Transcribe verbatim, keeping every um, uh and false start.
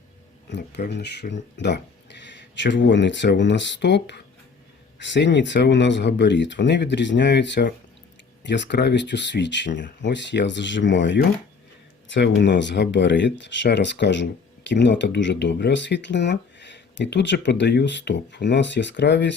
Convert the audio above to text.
Напевне, що ні. Да. Червоний — це у нас стоп, синій — це у нас габарит. Вони відрізняються яскравістю свічення. Ось я зажимаю. Це у нас габарит. Ще раз кажу, кімната дуже добре освітлена. І тут же подаю стоп. У нас яскравість.